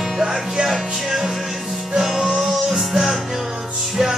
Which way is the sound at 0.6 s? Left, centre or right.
Right.